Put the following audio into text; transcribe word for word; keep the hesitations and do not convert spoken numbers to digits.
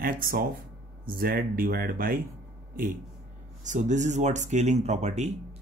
X of Z divided by A. So this is what scaling property.